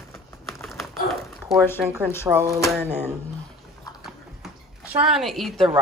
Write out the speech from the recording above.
Portion controlling and trying to eat the